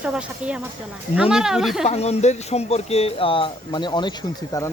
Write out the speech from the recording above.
সবার সাথেই আমার চলা। মণিপুরি পাঙ্গলদের সম্পর্কে মানে অনেক শুনছি, তারা।